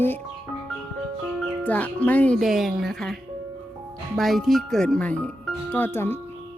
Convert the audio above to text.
จะไม่แดงนะคะ ใบที่เกิดใหม่ก็จะ